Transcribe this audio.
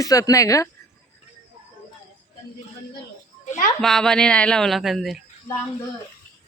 दिसत नाही ग. बाबाने नाही लावला कंदील.